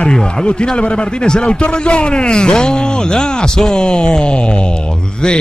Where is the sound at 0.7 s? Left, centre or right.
Left.